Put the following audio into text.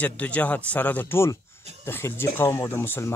جدوجهد سره د ټول د خلجي قوم او د مسلمان.